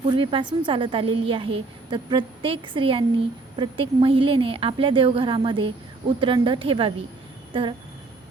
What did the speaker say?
पूर्वीपासून चालत आलेली आहे. तर प्रत्येक स्त्रियांनी, प्रत्येक महिलेने आपल्या देवघरामध्ये उतरंड ठेवावी. तर.